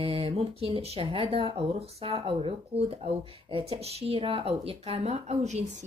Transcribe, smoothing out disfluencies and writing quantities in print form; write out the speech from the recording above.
ممكن شهادة أو رخصة أو عقود أو تأشيرة أو إقامة أو جنسية.